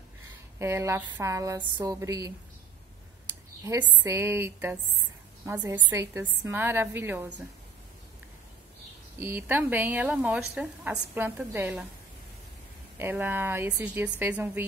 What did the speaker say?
Ela fala sobre receitas, umas receitas maravilhosas. E também ela mostra as plantas dela. Ela esses dias fez um vídeo.